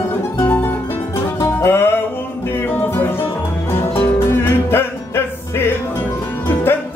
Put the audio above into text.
Aonde eu me vejo de tanta sede, de tanta.